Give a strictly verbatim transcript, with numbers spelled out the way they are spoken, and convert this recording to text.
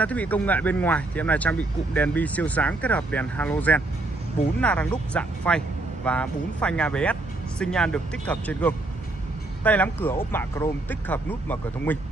Thiết bị công nghệ bên ngoài thì em này trang bị cụm đèn bi siêu sáng kết hợp đèn halogen, bốn la răng đúc dạng phay và bốn phanh a bê ét, xi nhan được tích hợp trên gương. Tay nắm cửa ốp mạ chrome tích hợp nút mở cửa thông minh.